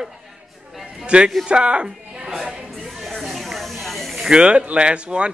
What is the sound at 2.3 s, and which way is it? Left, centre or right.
Speech, centre.